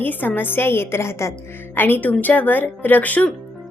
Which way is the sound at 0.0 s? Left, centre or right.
Left.